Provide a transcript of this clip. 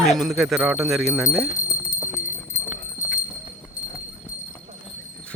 మీ ముందుకైతే రావడం జరిగిందండి.